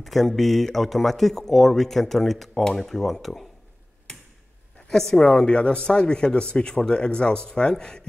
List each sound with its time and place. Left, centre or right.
0.0 s speech: centre
4.8 s speech: centre